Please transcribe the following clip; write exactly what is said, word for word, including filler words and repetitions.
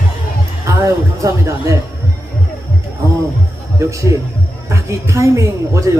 아유, 감사합니다. 네. 어, 역시 딱 이 타이밍 어제.